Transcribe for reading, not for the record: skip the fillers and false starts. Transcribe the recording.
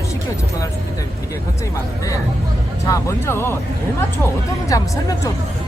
쉽게 접근할 수 있기 때문에 되게 걱정이 많은데, 자, 먼저 대마초 어떤 건지 한번 설명 좀.